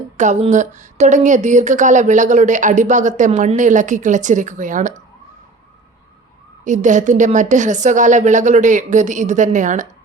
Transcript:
കവുങ്ങ് തുടങ്ങിയ ദീർഘകാല വിളകളുടെ അടിഭാഗത്തെ മണ്ണ് ഇളക്കി കിളച്ചിരിക്കുകയാണ്. ഇദ്ദേഹത്തിന്റെ മറ്റ് ഹ്രസ്വകാല വിളകളുടെയും ഗതി ഇതുതന്നെയാണ്.